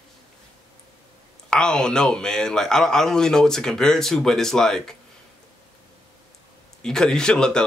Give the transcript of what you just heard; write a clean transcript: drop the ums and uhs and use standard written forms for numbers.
I don't know, man. Like, I don't really know what to compare it to, but it's like, you should have left that.